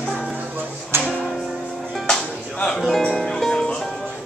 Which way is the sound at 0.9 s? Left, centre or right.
Right.